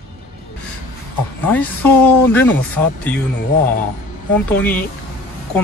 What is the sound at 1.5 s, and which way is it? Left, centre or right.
Speech, centre.